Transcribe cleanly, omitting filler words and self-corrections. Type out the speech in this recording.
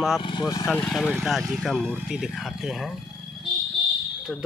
आपको संत कबीरदास जी का मूर्ति दिखाते हैं। तो।